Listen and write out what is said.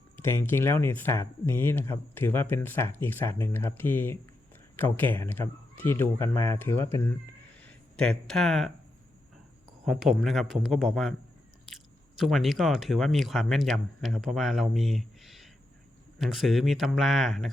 แต่จริงๆแล้วในศาสตร์นี้นะครับ ถือว่าเป็นศาสตร์อีกศาสตร์หนึ่งนะครับ ที่ เก่าแก่นะครับ ที่ดูกันมาถือว่าเป็น แต่ถ้า ของผมนะครับ ผมก็บอกว่า ทุกวันนี้ก็ถือว่ามีความแม่นยำนะครับ เพราะว่าเรามี หนังสือมีตำรานะ